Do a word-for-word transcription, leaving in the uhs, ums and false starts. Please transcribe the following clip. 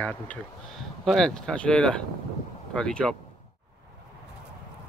Garden too. Right then, catch you later. Tidy job.